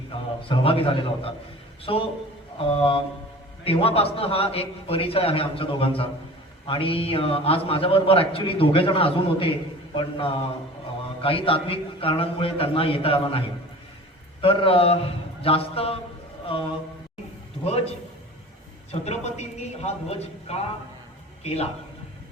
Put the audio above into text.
सहभागी झालेला होता. सो तेव्हापासनं हा एक परिचय आहे आमच्या दोघांचा. आणि आज माझ्याबरोबर ॲक्च्युली दोघे जण अजून होते, पण काही तात्विक कारणांमुळे त्यांना येता आलं नाही. तर जास्त ध्वज, छत्रपतींनी हा ध्वज का केला?